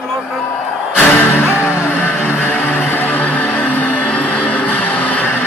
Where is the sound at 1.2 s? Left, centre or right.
Left.